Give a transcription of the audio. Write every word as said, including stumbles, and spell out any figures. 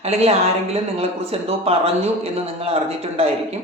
അല്ലെങ്കിൽ ആരെങ്കിലും നിങ്ങളെക്കുറിച്ച് എന്തോ പറഞ്ഞു എന്ന് നിങ്ങൾ അറിഞ്ഞിട്ടുണ്ടായിരിക്കും.